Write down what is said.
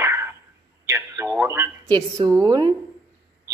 70 70.